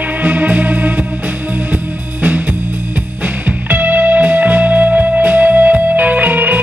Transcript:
(no speech)